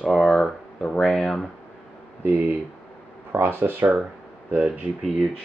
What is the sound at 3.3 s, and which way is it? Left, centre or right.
Speech, right.